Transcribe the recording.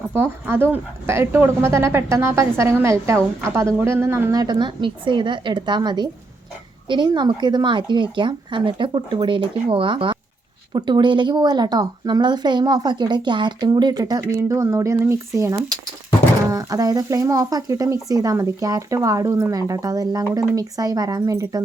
അപ്പോൾ അതും ഇട്ട് കൊടുക്കുമ്പോൾ തന്നെ പെട്ടെന്ന് ആ പഞ്ചസാര അങ്ങ് മെൽറ്റാവും. അപ്പോൾ അതും കൂടി ഒന്ന് നന്നായിട്ടൊന്ന് മിക്സ് ചെയ്ത് എടുത്താൽ മതി. ഇനി നമുക്കിത് മാറ്റി വയ്ക്കാം. എന്നിട്ട് പുട്ടുപൊടിയിലേക്ക് പോകാം. പുട്ടുപൊടിയിലേക്ക് പോകല്ല കേട്ടോ, നമ്മളത് ഫ്ലെയിം ഓഫാക്കിയിട്ട് ക്യാരറ്റും കൂടി ഇട്ടിട്ട് വീണ്ടും ഒന്നുകൂടി ഒന്ന് മിക്സ് ചെയ്യണം. അതായത് ഫ്ലെയിം ഓഫാക്കിയിട്ട് മിക്സ് ചെയ്താൽ മതി. ക്യാരറ്റ് വാടുമൊന്നും വേണ്ട കേട്ടോ. അതെല്ലാം കൂടി ഒന്ന് മിക്സായി വരാൻ വേണ്ടിയിട്ടൊന്ന്.